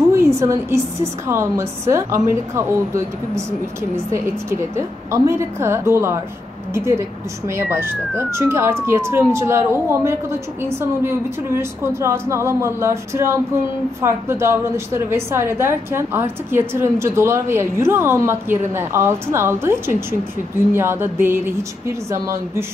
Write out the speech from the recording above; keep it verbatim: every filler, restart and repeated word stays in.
Çoğu insanın işsiz kalması Amerika olduğu gibi bizim ülkemizde etkiledi. Amerika dolar giderek düşmeye başladı. Çünkü artık yatırımcılar, o Amerika'da çok insan oluyor, bir türlü virüs kontrol altına alamadılar, Trump'ın farklı davranışları vesaire derken artık yatırımcı dolar veya euro almak yerine altın aldığı için, çünkü dünyada değeri hiçbir zaman